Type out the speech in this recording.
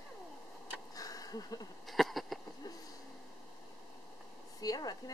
Sierra tiene.